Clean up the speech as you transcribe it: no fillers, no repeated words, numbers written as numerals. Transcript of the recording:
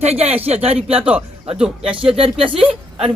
થઈ જાય 80,000 રૂપિયા તો. હજુ 80,000 રૂપિયા છે અને.